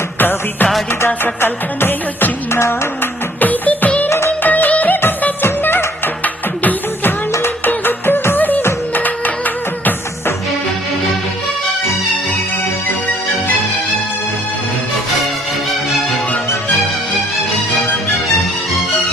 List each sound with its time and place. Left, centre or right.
0.2 s music: left
2.5 s music: left
3.4 s music: left
6.2 s music: left